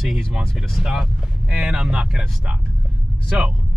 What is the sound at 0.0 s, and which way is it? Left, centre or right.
Speech, centre.